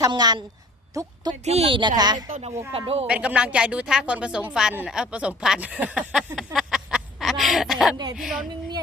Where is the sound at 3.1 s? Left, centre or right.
Centre.